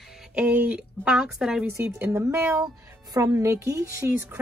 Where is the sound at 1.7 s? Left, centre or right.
Right.